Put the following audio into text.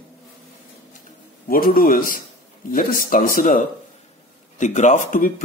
What to do is, let us consider the graph to be